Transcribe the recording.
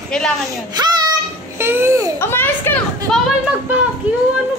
Kailangan yun. Hi! Umayos ka na. Bawal mag-vacuum. Ano?